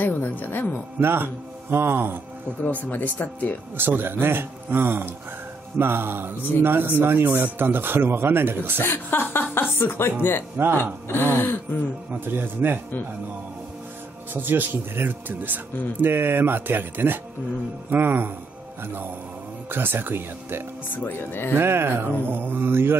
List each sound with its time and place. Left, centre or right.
0.0 s music: left
0.9 s speech: right
2.6 s speech: left
3.7 s speech: right
8.8 s speech: left
12.1 s speech: right
14.3 s speech: right
19.7 s speech: right
20.9 s speech: left
21.5 s speech: right